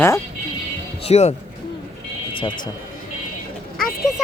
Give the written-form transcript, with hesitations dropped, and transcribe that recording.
হ্যাঁ, শিওর? আচ্ছা আচ্ছা। আজকে।